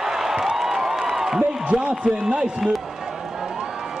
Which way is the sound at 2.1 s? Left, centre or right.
Right.